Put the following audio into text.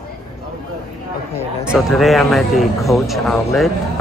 So today I'm at the Coach Outlet.